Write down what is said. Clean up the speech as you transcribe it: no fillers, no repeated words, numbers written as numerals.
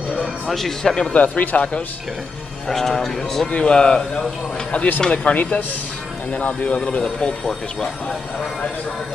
Why don't you set me up with 3 tacos? Okay. Fresh tortillas. We'll do. I'll do some of the carnitas, and then I'll do a little bit of the pulled pork as well.